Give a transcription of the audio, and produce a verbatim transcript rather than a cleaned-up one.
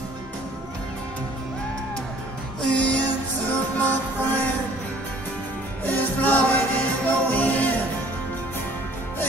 The answer, my friend, is blowing in the wind.